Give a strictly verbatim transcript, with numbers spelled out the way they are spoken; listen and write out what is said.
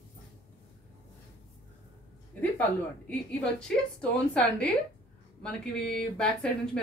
ఇది పళ్ళు అండి. ఇవి వచ్చి స్టోన్స్ అండి. మనకి ఇవి బ్యాక్ సైడ్ నుంచి.